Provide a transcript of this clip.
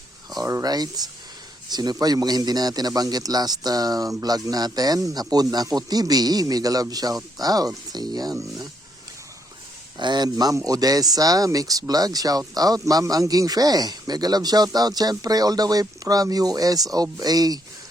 Alright. Sino pa yung mga hindi natin nabanggit last vlog natin? Hapon Ako TV, mega love shout out. Ayan. And Ma'am Odessa, Mix Vlog, shout out. Ma'am Angging Fe, mega love shout out. Siyempre, all the way from US of A.